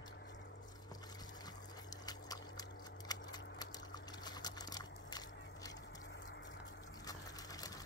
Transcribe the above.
(no speech)